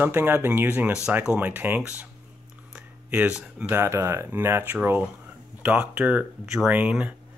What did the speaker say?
Something I've been using to cycle my tanks is that natural Dr. Drain.